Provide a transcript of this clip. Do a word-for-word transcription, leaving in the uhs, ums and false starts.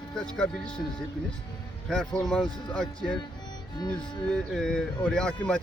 Çıkabilirsiniz hepiniz. Performanssız akciğerinizi e, oraya aklimat.